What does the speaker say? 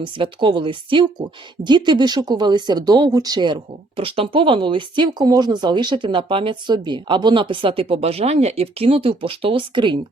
Святкову листівку, діти вишукувалися в довгу чергу. Проштамповану листівку можна залишити на пам'ять собі або написати побажання і вкинути в поштову скриньку.